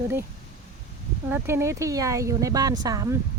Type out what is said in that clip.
ดูดิ แล้วทีนี้ที่ยายอยู่ในบ้านสาม